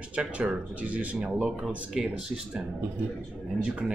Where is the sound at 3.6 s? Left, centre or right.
Centre.